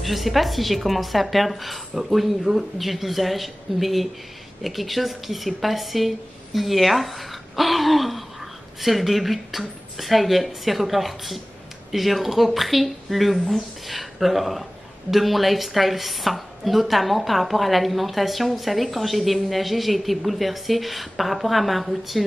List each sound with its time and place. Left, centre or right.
0.0 s speech: centre